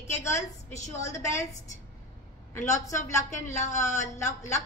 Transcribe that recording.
Take care, girls. Wish you all the best and lots of luck and luck.